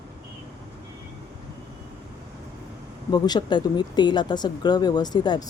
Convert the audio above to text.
बघू शकताय तुम्ही, तेल आता सगळं व्यवस्थित.